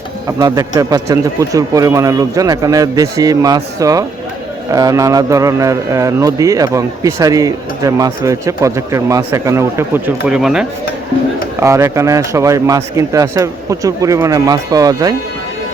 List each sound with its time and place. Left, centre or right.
0.3 s a man's voice: centre